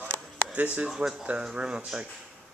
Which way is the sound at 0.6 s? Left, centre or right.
Right.